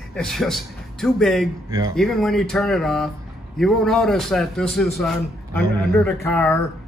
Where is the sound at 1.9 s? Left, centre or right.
Centre.